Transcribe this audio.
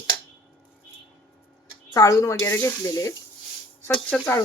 चाळून वगैरे घेतलेले, स्वच्छ चाळून.